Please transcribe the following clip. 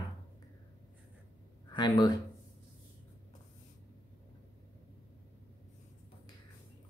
20.